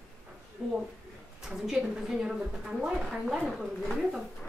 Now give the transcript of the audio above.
По замечательному произведению Роберта Хайнлайна, тоже «Верветом».